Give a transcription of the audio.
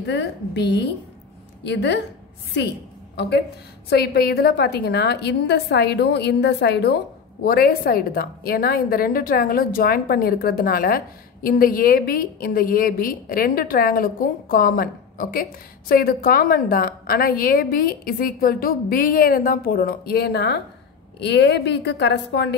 இது பி, இது C. Okay, so இப்போ இதில் பார்த்தீங்கன்னா இந்த சைடும் இந்த சைடும் ஒரே சைடு தான். ஏன்னா இந்த ரெண்டு ட்ரையாங்கிளும் ஜாயின் பண்ணி இருக்கிறதுனால இந்த ஏபி இந்த ஏபி ரெண்டு ட்ரையாங்கிளுக்கும் common. Okay, so இது காமன் தான். ஆனால் AB is equal to பிஏன்னு தான் போடணும். ஏன்னா ஏபிக்கு கரஸ்பாண்டிங்.